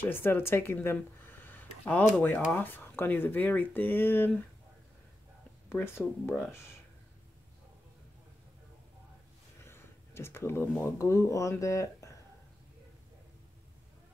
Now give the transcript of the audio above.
Instead of taking them all the way off, I'm going to use a very thin bristled brush. Just put a little more glue on that.